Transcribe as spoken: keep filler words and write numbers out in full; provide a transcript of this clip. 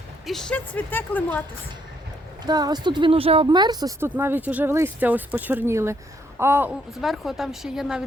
І ще цвіте клематис. Да, ось тут він уже обмерз, ось тут навіть уже листя ось почорніли. А у- зверху там ще є навіть.